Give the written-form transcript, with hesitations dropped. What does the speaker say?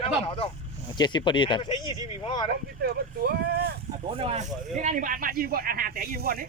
70 พอดีท่าน ไม่ใช่ 20 อีกว่านะ คอมพิวเตอร์มันตัว ตัวนี่มา นี่นะ นี่มา 20 ก่อน หาแตก 20 ก่อนนี่